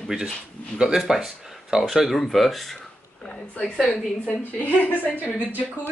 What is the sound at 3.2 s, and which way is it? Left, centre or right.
A woman's voice, centre.